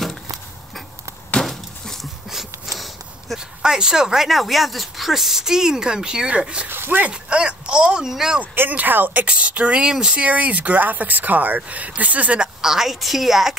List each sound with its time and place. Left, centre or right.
1.4 s a sound: centre
3.3 s speech: centre
6.7 s speech: right
7.1 s speech: centre
8.5 s speech: right
12.6 s a woman's voice: centre